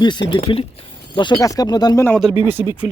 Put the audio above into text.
BBC brickfield. দর্শক, আজকে আপনারা জানবেন আমাদের বিবিসি ব্রিকফিল্ড।